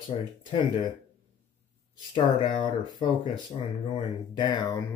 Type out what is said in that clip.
I tend to start out or focus on going down.